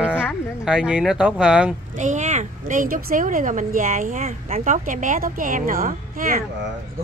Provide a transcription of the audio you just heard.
Thai nhi nó tốt hơn. Đi ha, đi chút xíu đi rồi mình về ha. Đặng tốt cho em bé, tốt cho em nữa ha.